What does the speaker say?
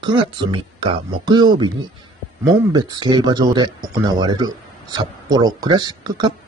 9月3日木曜日に門別競馬場で行われる札幌クラシックカップ。